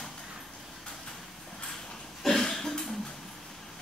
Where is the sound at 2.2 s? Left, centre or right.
Centre.